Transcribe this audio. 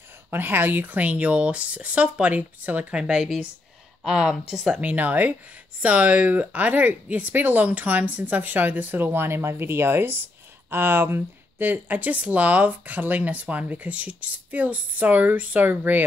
on how you clean your soft-bodied silicone babies, just let me know. So it's been a long time since I've shown this little one in my videos. I just love cuddling this one because she just feels so, so real.